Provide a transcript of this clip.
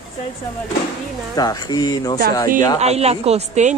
Salsa Valentina. Tajín, o sea, ya Tajín, hay la costeña.